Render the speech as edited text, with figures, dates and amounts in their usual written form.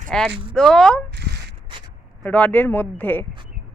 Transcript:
একদম রডের মধ্যে।